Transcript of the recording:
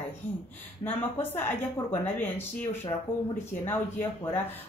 Ni amakosa ajya akorwa na benshi, ushobora kuba unkurikiye nawe ugiye uyakora.